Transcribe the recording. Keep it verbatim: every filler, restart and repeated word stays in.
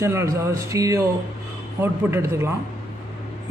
Channels, அதாவது stereo output எடுத்துக்கலாம்.